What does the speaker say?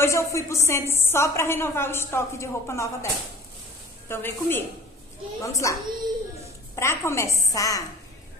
Hoje eu fui pro centro só pra renovar o estoque de roupa nova dela. Então vem comigo. Vamos lá. Pra começar,